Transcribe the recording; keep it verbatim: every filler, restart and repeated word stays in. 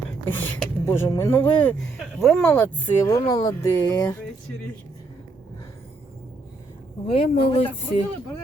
Боже мой, ну ви, ви молодці, ви молоді. Ввечері. Ви Ми так молодці. бродили, бродили.